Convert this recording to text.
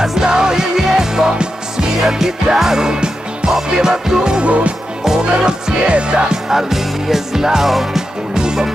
Znao je lijepo svirat gitaru, opjevat tugu umrlog cvijeta, ali nije znao u ljubav.